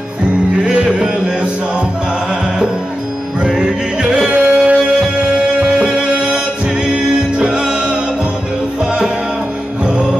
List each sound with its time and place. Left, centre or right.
0.7 s music: right
3.4 s music: centre
4.3 s music: right
5.4 s music: centre